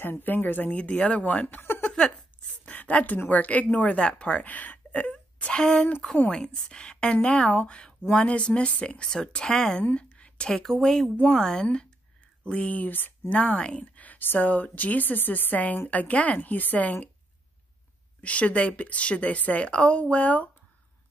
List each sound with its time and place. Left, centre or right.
0.0 s a woman's voice: left
1.8 s a sound: centre
2.6 s a sound: left
3.3 s a woman's voice: left; by 9.8 s centre
9.9 s a sound: left
10.6 s a woman's voice: centre
11.6 s a woman's voice: centre; by 13.1 s left
13.3 s a woman's voice: left
18.2 s a woman's voice: left